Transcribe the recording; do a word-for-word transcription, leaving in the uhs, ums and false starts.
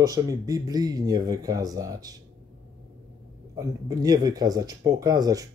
Proszę mi biblijnie wykazać, nie wykazać, pokazać.